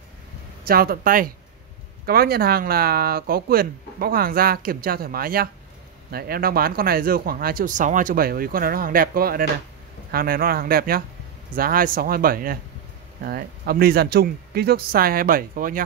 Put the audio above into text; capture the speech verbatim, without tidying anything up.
Chào tận tay. Các bác nhận hàng là có quyền bóc hàng ra kiểm tra thoải mái nhá. Đấy, em đang bán con này rơi khoảng hai triệu sáu, hai triệu bảy bởi vì con này nó hàng đẹp các bạn đây này. Hàng này nó là hàng đẹp nhá. Giá hai sáu hai bảy này. Đấy, âm ly dàn chung, kích thước size hai bảy các bác nhá.